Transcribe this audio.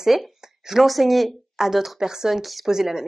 Je l'enseignais à d'autres personnes qui se posaient la même